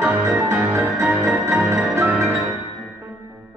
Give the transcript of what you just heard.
(no speech)